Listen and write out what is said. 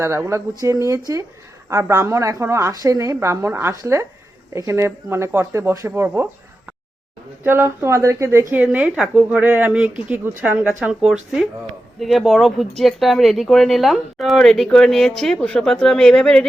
ওগুলো গুছিয়ে নিয়েছি। আর ব্রাহ্মণ এখনো আসেনি, ব্রাহ্মণ আসলে এখানে মানে করতে বসে পড়বো। চলো তোমাদেরকে দেখিয়ে নেই ঠাকুর ঘরে আমি কি কি গুছান গাছান করছি। এদিকে বড় ভুজি একটা আমি রেডি করে নিলাম, তো রেডি করে নিয়েছি। পুষ্পপাত্র আমি এইভাবে রেডি।